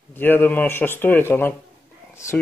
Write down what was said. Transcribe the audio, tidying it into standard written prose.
Я думаю, что стоит она.